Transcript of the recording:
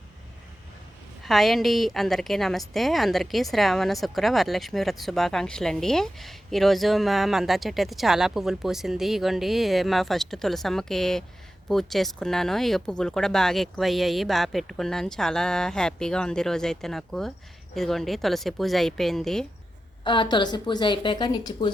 Hi అండి, అందరికీ నమస్తే. అందరికీ శ్రావణ శుక్ర వరలక్ష్మి వ్రత శుభాకాంక్షలు అండి. ఈరోజు మా మందార చెట్టు అయితే చాలా పువ్వులు పూసింది. ఇగోండి, మా ఫస్ట్ తులసమ్మకి పూజ చేసుకున్నాను. ఇక పువ్వులు కూడా బాగా ఎక్కువ అయ్యాయి, బాగా పెట్టుకున్నాను. చాలా హ్యాపీగా ఉంది రోజైతే నాకు. ఇదిగోండి, తులసి పూజ అయిపోయింది. తులసి పూజ అయిపోయాక నిత్య పూజ.